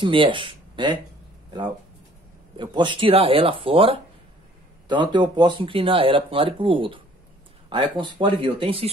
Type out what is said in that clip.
Mexe, né? Eu posso tirar ela fora, tanto eu posso inclinar ela para um lado e para o outro. Aí, como você pode ver, eu tenho esse